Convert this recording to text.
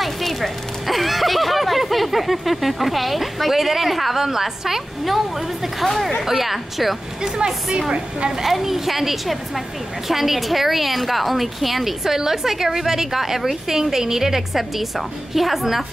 My favorite. They have my favorite. Okay. Wait, they didn't have them last time? No, it was the color. Oh yeah, true. This is my favorite. Out of any candy chip, it's my favorite. Candytarian got only candy. So it looks like everybody got everything they needed except Diesel. He has nothing.